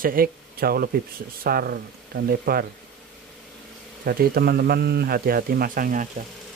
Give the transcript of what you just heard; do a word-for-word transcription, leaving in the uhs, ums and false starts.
C X jauh lebih besar dan lebar. Jadi teman-teman hati-hati masangnya aja.